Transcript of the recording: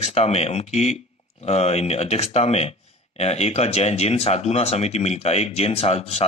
अध्यक्षता में उनकी अध्यक्षता में एक जैन साधुना समिति मिलता, एक जैन।